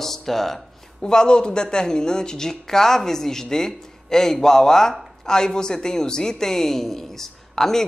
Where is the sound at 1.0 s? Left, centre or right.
Centre.